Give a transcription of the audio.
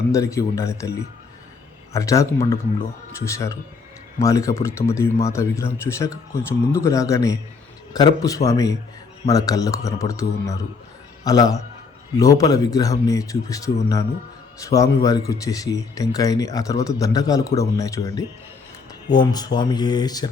అందరికీ ఉండాలి తల్లి. అరిటాకు మండపంలో చూశారు. మాలికాపురత్తమ్మదేవి మాత విగ్రహం చూశాక కొంచెం ముందుకు రాగానే కరప్పు స్వామి మన కళ్ళకు కనపడుతూ ఉన్నారు. అలా లోపల విగ్రహంని చూపిస్తూ ఉన్నాను. స్వామి వారికి వచ్చేసి టెంకాయని, ఆ తర్వాత దండకాలు కూడా ఉన్నాయి చూడండి. ఓం స్వామియే.